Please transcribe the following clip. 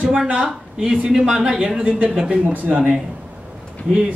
ಶಿವಣ್ಣ ಈ ಸಿನಿಮಾನ 2 ದಿನದಲ್ಲಿ ಡಬ್ಬಿಂಗ್ ಮುಗಿಸಿದ್ದಾನೆ. ಈ.